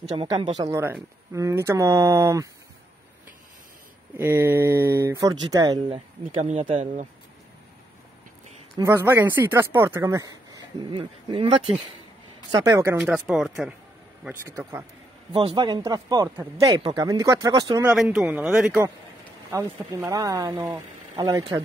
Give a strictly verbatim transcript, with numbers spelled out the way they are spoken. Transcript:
Diciamo Campo San Lorenzo, diciamo eh, Forgitelle di Camigliatello. Un Volkswagen, sì, Transporter, come... Infatti sapevo che era un Transporter, come c'è scritto qua. Volkswagen Transporter d'epoca, ventiquattro agosto duemilaventuno, lo dedico a Lista Primerano, alla vecchia.